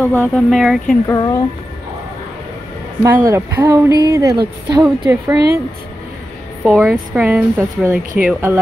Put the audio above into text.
Love American Girl. My Little Pony, they look so different. Forest Friends, that's really cute.